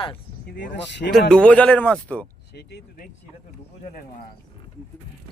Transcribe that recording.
তো ডুবো জলের মাছ তো। সেটাই তো দেখছি, এটা তো ডুবো জলের মাছ।